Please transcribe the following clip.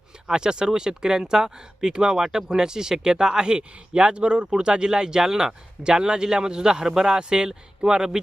अशा सर्व शेतकऱ्यांचा पीक विमा वाटप होण्याची शक्यता आहे. याचबरोबर पुढचा जिल्हा आहे जालना. जालना जिल्ह्यामध्ये सुद्धा हरभरा असेल किंवा रब्बी.